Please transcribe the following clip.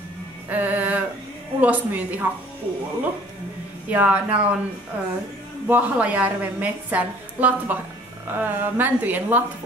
Ulosmyyntihakku ollut. Ja nämä on Vahlajärven metsän mäntyjen.